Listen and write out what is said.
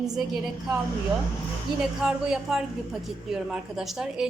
Gerek kalmıyor. Yine kargo yapar gibi paketliyorum arkadaşlar.